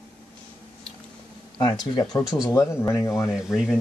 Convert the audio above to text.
Alright, so we've got Pro Tools 11 running on a Raven